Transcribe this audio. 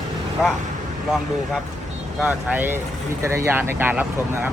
ก็ลองดูครับ ก็ใช้วิจารณญาณในการรับชมนะครับ